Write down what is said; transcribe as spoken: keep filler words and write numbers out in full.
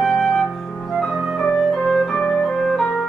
(no speech)